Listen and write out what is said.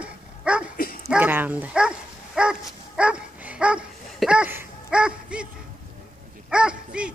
Grande.